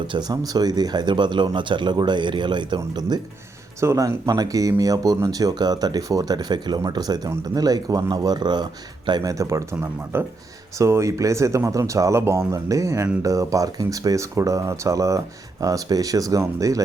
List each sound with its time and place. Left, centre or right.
0.1 s speech: right
3.8 s speech: right
9.2 s speech: right